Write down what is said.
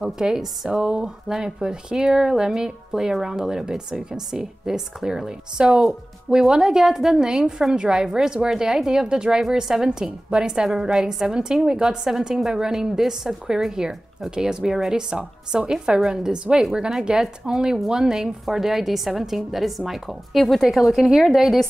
Okay, so let me put here, let me play around a little bit so you can see this clearly. So we want to get the name from drivers where the ID of the driver is 17, but instead of writing 17, we got 17 by running this subquery here, okay, as we already saw. So if I run this way, we're gonna get only one name for the ID 17, that is Michael. If we take a look in here, the ID